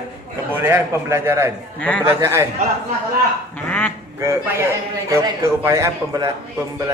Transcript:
Kebolehan pembelajaran. Pembelajaran. Keupayaan pembelajaran.